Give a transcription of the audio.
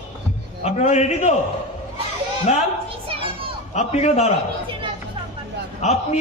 আপনারা রেডি তো? ম্যাম, আপনি এখানে দাঁড়ান। আপনি।